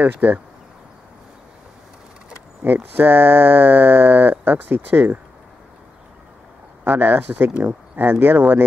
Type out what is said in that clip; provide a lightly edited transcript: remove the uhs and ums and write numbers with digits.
Toaster. It's Oxy 2. Oh no, that's a signal. And the other one